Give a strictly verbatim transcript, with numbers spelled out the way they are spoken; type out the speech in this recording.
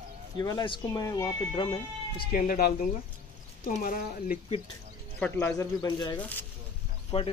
ये वाला इसको मैं वहाँ पे ड्रम है उसके अंदर डाल दूँगा तो हमारा लिक्विड फर्टिलाइज़र भी बन जाएगा।